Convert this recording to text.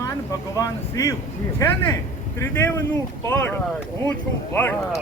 ભગવાન શિવ છે ને ત્રિદેવનું પડ, હું છું વડ.